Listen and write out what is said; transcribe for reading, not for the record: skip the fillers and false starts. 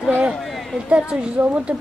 Nel terzo ci sono molte.